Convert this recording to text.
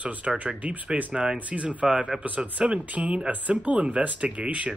Star Trek Deep Space Nine, Season 5, Episode 17, A Simple Investigation.